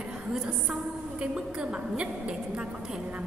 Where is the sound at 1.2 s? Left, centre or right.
Right.